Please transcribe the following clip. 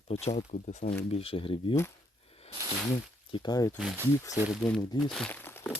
Початку, де саме більше грибів, вони тікають в бік, всередину лісу.